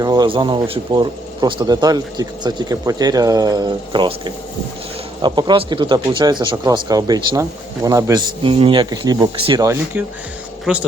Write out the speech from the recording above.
Його заново всю просто деталь, це тільки потеря краски. А по красці тут виходить, що краска обична, вона без ніяких либо ксіраліків. Просто.